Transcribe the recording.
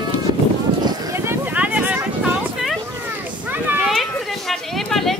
Ihr nehmt alle eure Schaufel, geht zu dem Herrn Eberle.